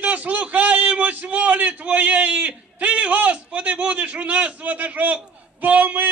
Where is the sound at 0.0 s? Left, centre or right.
Right.